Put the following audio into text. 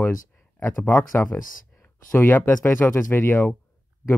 At the box office. So yep, that's basically this video.